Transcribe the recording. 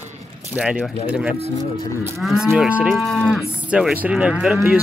لا علي واحد درهم. 520 26000 درهم. هي.